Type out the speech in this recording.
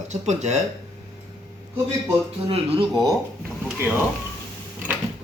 첫 번째, 흡입 버튼을 누르고 볼게요.